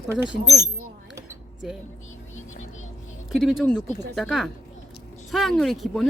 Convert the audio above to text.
버섯인데 이제 기름이 조금 넣고 볶다가 서양 요리 기본은.